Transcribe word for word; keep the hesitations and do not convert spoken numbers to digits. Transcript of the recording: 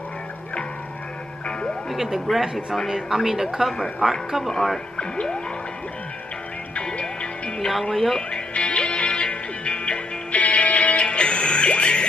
Look at the graphics on this. I mean the cover art, cover art. Be all the way up.